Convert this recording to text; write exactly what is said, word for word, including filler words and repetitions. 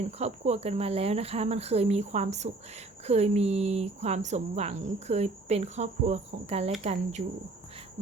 ครอบครัวกันมาแล้วนะคะ มันเคยมีความสุข เคยมีความสมหวัง เคยเป็นครอบครัวของกันและกันอยู่